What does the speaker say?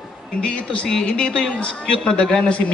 Hindi ito yung cute na daga na si